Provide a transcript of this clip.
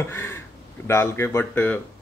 डाल के, बट।